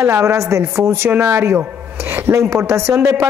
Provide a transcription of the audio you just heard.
Palabras del funcionario. La importación de pan.